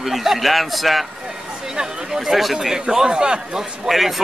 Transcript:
Vigilanza. Mi stai sentendo?